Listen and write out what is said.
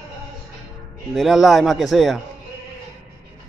Denle al like más que sea.